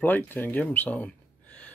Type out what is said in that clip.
Plate and give them some.